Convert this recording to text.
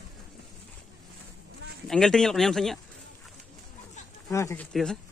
ᱮᱝᱜᱮᱞ ᱴᱷᱤᱠ ᱧᱮᱞᱚᱜ ᱠᱟᱱᱟ, ᱧᱮᱞ ᱢᱮᱥᱮ ᱤᱧᱟᱹᱜ᱾ ᱦᱮᱸ, ᱴᱷᱤᱠ ᱜᱮᱭᱟ᱾ ᱴᱷᱤᱠ ᱟᱪᱷᱮ᱾